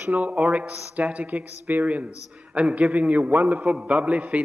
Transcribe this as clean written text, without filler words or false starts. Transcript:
Or ecstatic experience and giving you wonderful bubbly feelings.